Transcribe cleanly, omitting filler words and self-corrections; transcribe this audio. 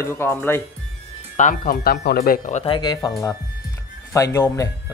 Của con âm ly 8080DB, các bạn thấy cái phần phay nhôm này.